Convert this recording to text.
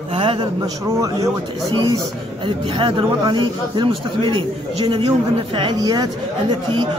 هذا المشروع اللي هو تأسيس الاتحاد الوطني للمستثمرين. جئنا اليوم ضمن الفعاليات التي